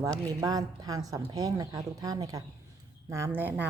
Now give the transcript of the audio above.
ว่ามีบ้านทางสามแพร่งนะคะ ทุกท่านนะคะ น้ำแนะนำ